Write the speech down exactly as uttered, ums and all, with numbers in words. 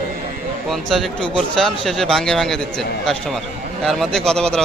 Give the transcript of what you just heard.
পঞ্চাশ একটু উপর চান, শেষে ভাঙ্গে ভাঙ্গে দিচ্ছে কাস্টমার। এর মধ্যে কথাবার্তা।